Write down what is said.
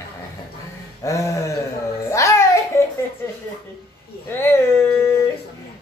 Hey.